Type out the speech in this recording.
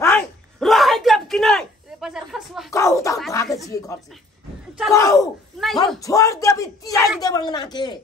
आय रहै देब कि नहीं? रे बजर खसुआ। कहू तऽ हम भागै छियै घर से। कहू। नहीं। हम छोड़ देब, त्याग देब अंगना के।